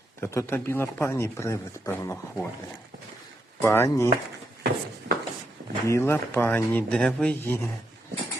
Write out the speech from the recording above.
Та то та біла пані привид, певно, ходить. Пані. Біла пані, де ви є?